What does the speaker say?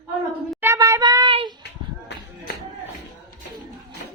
Bye bye.